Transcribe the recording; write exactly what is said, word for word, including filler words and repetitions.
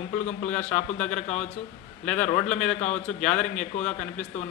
గుంపులు గుంపులుగా షాపుల దగ్గర కావచ్చు లేదా రోడ్ల మీద కావచ్చు గ్యాదరింగ్ ఎక్కువగా కనిపిస్తూ.